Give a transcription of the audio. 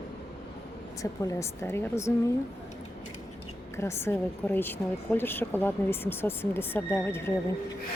Це поліестер, я розумію. Красивий коричневий колір, шоколадний, 879 гривень.